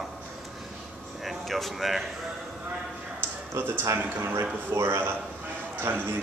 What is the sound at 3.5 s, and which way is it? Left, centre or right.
Speech, right.